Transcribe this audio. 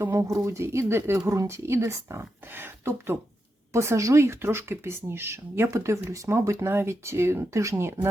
Ґрунті і Дестан. Тобто посажу їх трошки пізніше. Я подивлюсь, мабуть, навіть тижні на